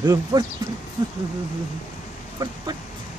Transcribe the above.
Pırt pırt. Pırt pırt.